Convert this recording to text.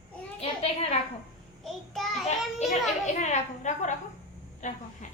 এটা এখানে রাখো। এটা এখানে রাখো, রাখো, রাখো, রাখো, হ্যাঁ।